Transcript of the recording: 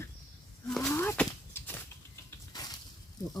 เดี๋ยวเอา